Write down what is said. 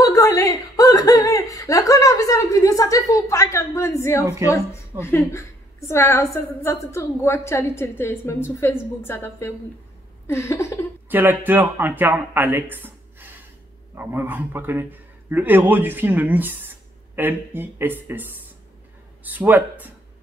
Kole, kole. La kon a vu sa avèk vidéo, sa te fè yon pakèt bann zen an Frans. Sa te yon gwo aktyalite li te ye, menm sou Facebook sa t ap fè bri. Quel acteur incarne Alex? Alors moi, on pas connaît. Le héros du film Miss. Miss. Soit.